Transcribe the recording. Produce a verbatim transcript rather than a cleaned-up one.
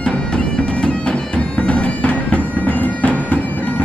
(no speech)